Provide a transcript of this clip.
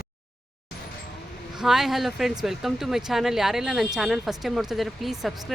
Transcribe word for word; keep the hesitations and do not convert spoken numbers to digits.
Hi, hello friends, welcome to my channel. ಯಾರೆಲ್ಲ ನನ್ನ channel first time ನೋಡ್ತಾ ಇದ್ದಾರೆ, ಪ್ಲೀಸ್ ಸಬ್ಸ್ಕ್ರೈಬ್.